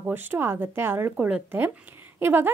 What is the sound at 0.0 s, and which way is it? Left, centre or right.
Speech, right.